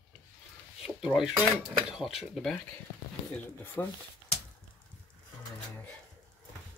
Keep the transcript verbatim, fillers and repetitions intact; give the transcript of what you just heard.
Swap the rice round, it's hotter at the back than it is at the front. And